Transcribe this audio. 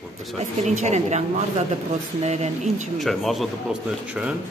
Որպես Այսինքն ինչեր են դրանք, մարզադպրոցներ են, ինչ։ Չէ, մարզադպրոցներ չեն։